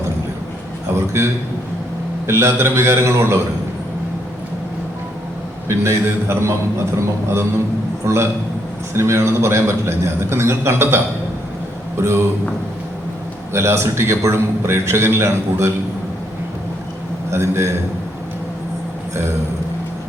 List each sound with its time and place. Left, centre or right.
0.9 s a man's voice: right
5.6 s a man's voice: right
13.5 s a man's voice: right
17.3 s a man's voice: right